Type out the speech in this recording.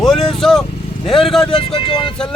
Police నేరుగా తీసుకొచ్చి వాళ్ళని.